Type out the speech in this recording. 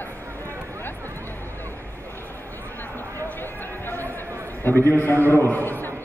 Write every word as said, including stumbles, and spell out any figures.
Победил Сандрос.